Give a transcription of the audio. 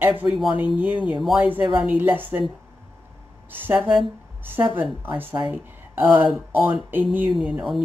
everyone in union? Why is there only less than seven, I say, on in union on